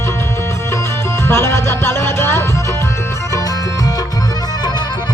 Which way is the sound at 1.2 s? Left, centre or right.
Left.